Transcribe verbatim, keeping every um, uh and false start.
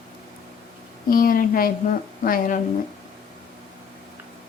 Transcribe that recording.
ഈ ഒരു ടൈപ്പ് വയറുണ്ട്.